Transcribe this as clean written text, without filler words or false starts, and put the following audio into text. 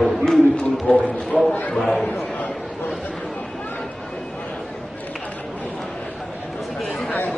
Beautiful bowling strokes by